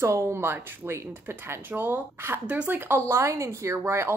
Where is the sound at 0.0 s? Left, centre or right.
Right.